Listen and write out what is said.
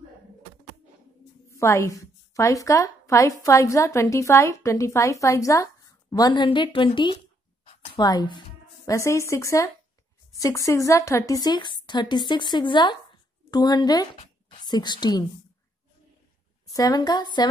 5, 5 का 5 5 जा 25, 25 5 जा 125। वैसे ही 6 है, 6 6 जा 36, 36 6 जा 216। 7 का 7।